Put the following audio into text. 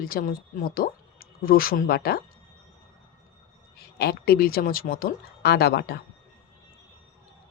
চামচ মতো রসুন বাটা, 1 টেবিল চামচ মতন আদা বাটা।